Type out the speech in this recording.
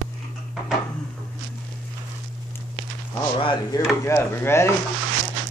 All righty, here we go. We ready?